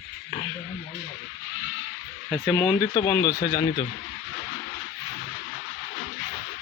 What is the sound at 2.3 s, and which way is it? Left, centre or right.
Speech, centre.